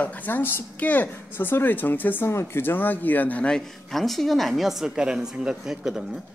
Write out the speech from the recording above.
가장 쉽게 스스로의 정체성을 규정하기 위한 하나의 방식은 아니었을까라는 생각도 했거든요.